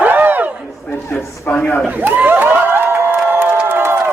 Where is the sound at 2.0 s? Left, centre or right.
Right.